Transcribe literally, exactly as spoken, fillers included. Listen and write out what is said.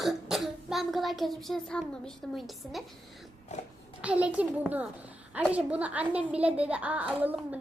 Ben bu kadar kötü bir şey sanmamıştım bu ikisini. Hele ki bunu. Arkadaşlar, bunu annem bile dedi, aa alalım mı?